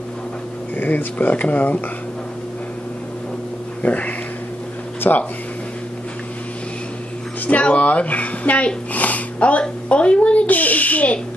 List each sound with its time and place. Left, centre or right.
0.7 s speech: left
1.1 s speech: left
3.8 s speech: left
7.4 s speech: left